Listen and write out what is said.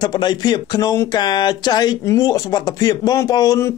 ធិបតីភាពក្នុងការចែកមួកសុវត្ថិភាពបងប្អូន។